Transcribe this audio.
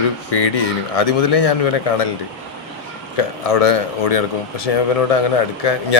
ഒരു പേടിയായിരുന്നു. ആദ്യം മുതലേ ഞാൻ ഇവനെ കാണലുണ്ട്, അവിടെ ഓടി നടക്കും. പക്ഷെ ഞാൻ ഇവനോട് അങ്ങനെ അടുക്കാൻ.